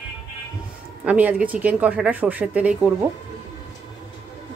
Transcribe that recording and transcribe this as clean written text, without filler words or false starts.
আমি আজকে চিকেন কষাটা সর্ষের তেলেই করব।